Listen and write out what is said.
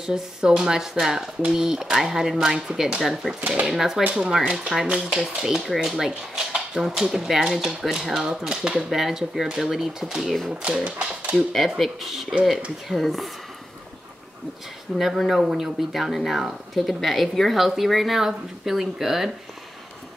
Just so much that I had in mind to get done for today. And that's why I told Martin, time is just sacred. Like, don't take advantage of good health. Don't take advantage of your ability to be able to do epic shit, because you never know when you'll be down and out. Take advantage. If you're healthy right now, if you're feeling good,